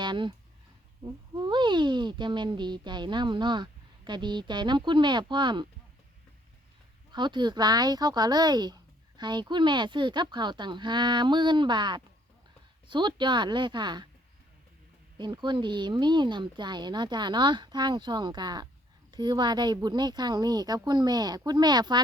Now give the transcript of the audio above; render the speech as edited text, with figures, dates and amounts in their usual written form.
น อุ้ย จะแม่นดีใจนำเนาะ ก็ดีใจนำคุณแม่พร้อม เขาถืกหลายเขาก็เลยให้คุณแม่ซื้อกับข้าวตั้ง 50,000 บาท สุดยอดเลยค่ะ เป็นคนดีมีน้ำใจเนาะจ้าเนาะ ทางช่องกะถือว่าได้บุญในครั้งนี้กับคุณแม่ คุณแม่ฝัน